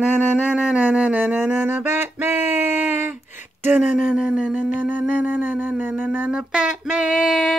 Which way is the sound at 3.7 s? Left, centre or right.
Right.